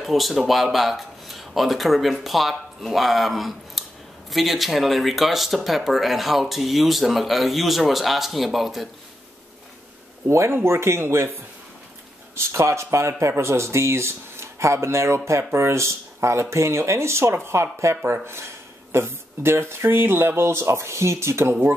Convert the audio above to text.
Posted a while back on the Caribbean Pot video channel in regards to pepper and how to use them. A user was asking about it. When working with Scotch bonnet peppers as these, habanero peppers, jalapeno, any sort of hot pepper, there are three levels of heat you can work.